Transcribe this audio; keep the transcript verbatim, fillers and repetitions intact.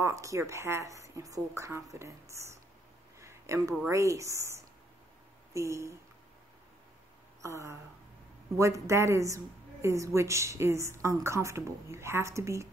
Walk your path in full confidence. Embrace the uh, what that is, is which is uncomfortable. You have to be